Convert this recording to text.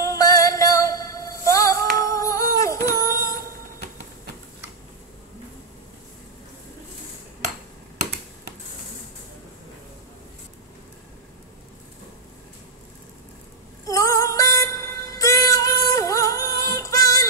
نضطرهم. نمتعهم.